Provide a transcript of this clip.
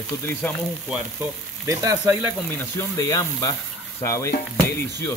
Esto utilizamos un cuarto de taza y la combinación de ambas sabe delicioso.